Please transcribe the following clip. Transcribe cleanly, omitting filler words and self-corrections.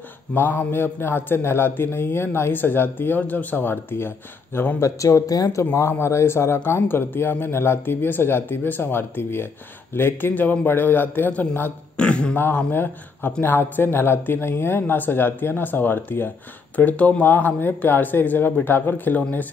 माँ हमें अपने हाथ से नहलाती नहीं है, ना ही सजाती है और जब संवारती है। जब हम बच्चे होते हैं तो माँ हमारा ये सारा काम करती है, हमें नहलाती भी है, सजाती भी है, संवारती भी है। लेकिन जब हम बड़े हो जाते हैं तो ना माँ हमें अपने हाथ से नहलाती नहीं है, ना सजाती है, ना संवारती है। फिर तो माँ हमें प्यार से एक जगह बिठाकर खिलौने से।